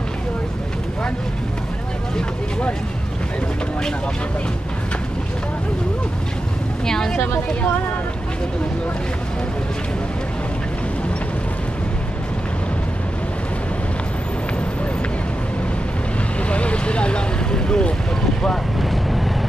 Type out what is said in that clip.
Nya, unsa man iya?